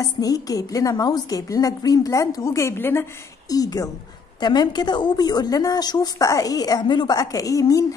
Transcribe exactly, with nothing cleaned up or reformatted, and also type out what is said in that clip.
Snake، جايب لنا ماوس، جايب لنا green plant، وجايب لنا eagle. تمام كده. وبيقول لنا شوف بقى إيه، اعملوا بقى كايه مين.